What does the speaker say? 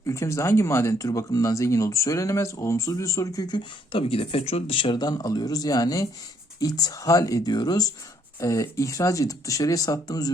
Ülkemizde hangi maden türü bakımından zengin olduğu söylenemez. Olumsuz bir soru kökü. Tabii ki de petrol dışarıdan alıyoruz. Yani ithal ediyoruz. İhraç edip dışarıya sattığımız